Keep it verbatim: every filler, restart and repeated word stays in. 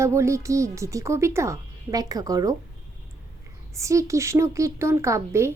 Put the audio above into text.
কি গীতিকবিতা? ব্যাখ্যা করো। শ্রীকৃষ্ণ কীর্তন কাব্যে।